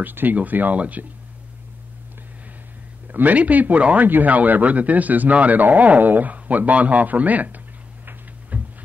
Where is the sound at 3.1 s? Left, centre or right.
Right.